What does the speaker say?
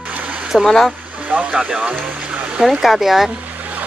怎么了？搞掉啊！给你搞掉的。